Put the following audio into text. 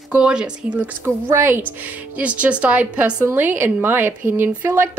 Gorgeous. He looks great. It's just I personally, in my opinion, feel like the